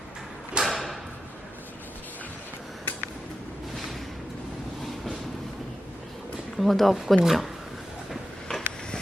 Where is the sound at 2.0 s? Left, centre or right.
Left.